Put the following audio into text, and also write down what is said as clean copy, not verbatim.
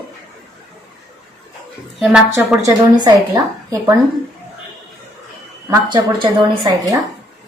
हे मागच्या पुढच्या दोन्ही साईडला, हे पण मागच्या पुढच्या दोन्ही साईडला.